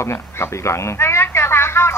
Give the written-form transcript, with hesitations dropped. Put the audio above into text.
เนี่ยกลับอีกหลังนึง เฮ้ยเจอทางเข้า